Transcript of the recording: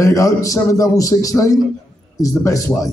There you go, 7 double 16 is the best way.